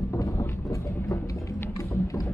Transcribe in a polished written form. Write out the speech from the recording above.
(no speech)